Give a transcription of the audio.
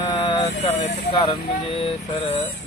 करण्याचं कारण म्हणजे सर.